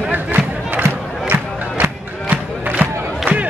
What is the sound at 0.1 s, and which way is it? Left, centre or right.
Music, right.